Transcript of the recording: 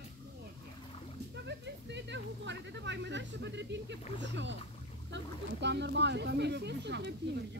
Та ви, блін, стоїте, говорите, давай, ми далі по тропінки в кущах. Там нормально, там є чисто тропінка.